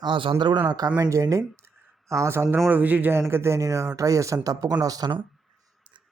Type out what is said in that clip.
ఆ సంతను కూడా నాకు కామెంట్ చేయండి. ఆ సంతను కూడా విజిట్ చేయడానికైతే నేను ట్రై చేస్తాను, తప్పకుండా వస్తాను.